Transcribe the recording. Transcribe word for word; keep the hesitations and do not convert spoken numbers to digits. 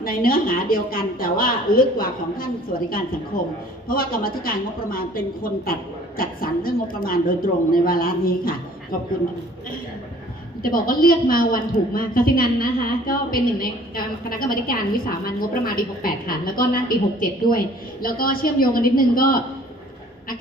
ในเนื้อหาเดียวกันแต่ว่าลึกกว่าของท่านสวัสดิการสังคม เพราะว่ากรรมาธิการงบประมาณเป็นคนตัดจัดสรรเรื่องงบประมาณโดยตรงในวาระนี้ค่ะ ขอบคุณค่ะ จะบอกว่าเลือกมาวันถูกมากศศินันท์นะคะ ก็เป็นหนึ่งในคณะกรรมาธิการวิสามัญงบประมาณปี หกแปด ค่ะ แล้วก็นั่งปี หกเจ็ด ด้วย แล้วก็เชื่อมโยงกันนิดนึงก็